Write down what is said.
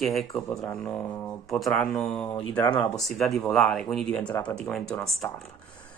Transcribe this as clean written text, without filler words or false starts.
Ecco, gli daranno la possibilità di volare, quindi diventerà praticamente una star.